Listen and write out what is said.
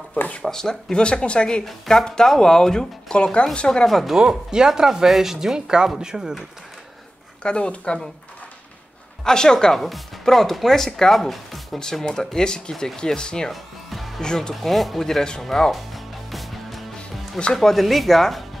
Ocupando espaço, né? E você consegue captar o áudio, colocar no seu gravador e através de um cabo, deixa eu ver onde é que tá. Cadê o outro cabo? Achei o cabo. Pronto, com esse cabo, quando você monta esse kit aqui assim, ó, junto com o direcional, você pode ligar.